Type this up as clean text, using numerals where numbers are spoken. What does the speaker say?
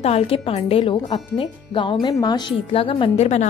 ताल के पांडे लोग अपने गांव में माँ शीतला का मंदिर बना।